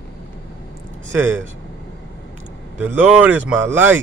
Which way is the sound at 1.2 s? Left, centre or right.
Centre.